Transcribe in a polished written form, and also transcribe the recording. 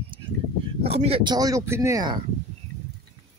How come you get tied up in there?